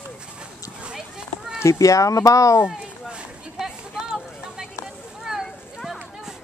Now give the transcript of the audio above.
Keep your eye on the ball. If you catch the ball, but you don't make a good throw, it doesn't do anything.